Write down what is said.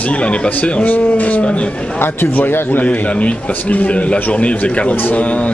L'année passée en Espagne. Ah, tu voyages la nuit? La nuit, parce que la journée il faisait 45.